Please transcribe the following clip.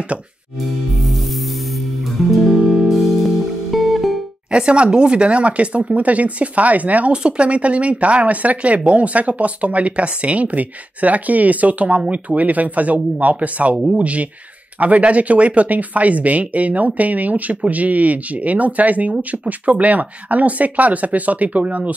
Então. Essa é uma dúvida, né? Uma questão que muita gente se faz, né? É um suplemento alimentar, mas será que ele é bom? Será que eu posso tomar ele para sempre? Será que se eu tomar muito ele vai me fazer algum mal para a saúde? A verdade é que o whey protein faz bem, ele não tem nenhum tipo ele não traz nenhum tipo de problema. A não ser, claro, se a pessoa tem problema no